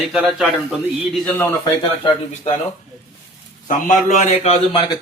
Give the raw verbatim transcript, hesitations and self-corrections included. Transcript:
Five colour chart ఉంటుంది. ఈ design లో ఉన్న five colour chart చూపిస్తాను. సమ్మర్ లో అనే కాదు, మనకి.